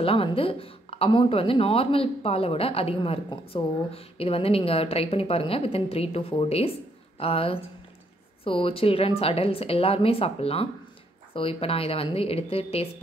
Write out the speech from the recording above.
எல்லாம் வந்து அமௌண்ட் வந்து நார்மல் பாலை விட அதிகமாக இருக்கும். ஸோ இது வந்து நீங்கள் ட்ரை பண்ணி பாருங்கள் within 3 to 4 days. So childrens, adults எல்லாருமே சாப்பிட்லாம். ஸோ இப்போ நான் இதை வந்து எடுத்து டேஸ்ட்.